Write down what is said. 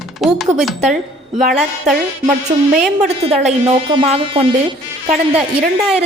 ஊக்குவித்தல், வளர்த்தல் மற்றும் மேம்படுத்துதலை நோக்கமாக கொண்டு கடந்த 2000.